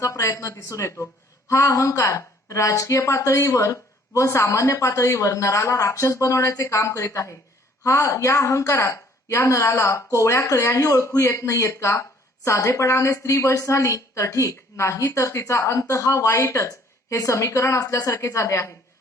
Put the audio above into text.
प्रयत्न दिसून येतो. हा अहंकार राजकीय पातळीवर व सामान्य पातळीवर नराला राक्षस बनवण्याचे काम करीत आहे. या अहंकारात या नराला कोवळ्या कळ्याही ओळखू येत नाहीयेत का? साधेपणाने स्त्री वश झाली तर ठीक, नाही तर तिचा अंत हा वाईटच हे समीकरण असल्यासारखे झाले आहे.